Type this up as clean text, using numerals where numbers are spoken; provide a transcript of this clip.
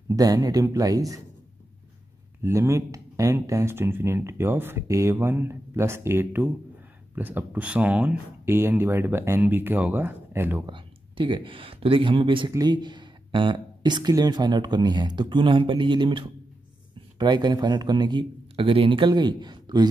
Then it implies limit n tends to infinity of a1 plus a2 plus up to so on a n divided by n भी क्या होगा, L होगा। ठीक है, तो देखिए हमें बेसिकली इसकी limit find out करनी है, तो क्यों ना हम पहले ये लिमिट ट्राई करें फाइंड आउट करने की। अगर ये निकल गई तो।